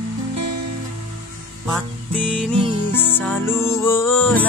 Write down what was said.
Pattini saluwena.